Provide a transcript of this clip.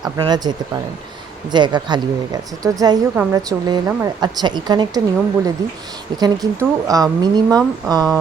আপনারা যেতে পারেন, জায়গা খালি হয়ে গেছে। তো যাই হোক, আমরা চলে এলাম। আর আচ্ছা, এখানে একটা নিয়ম বলে দিই, এখানে কিন্তু মিনিমাম